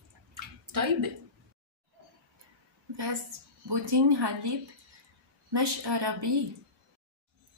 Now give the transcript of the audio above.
طيبة. بس بودينج حليب مش عربي.